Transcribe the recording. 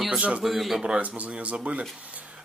Только сейчас до нее добрались, мы за нее забыли.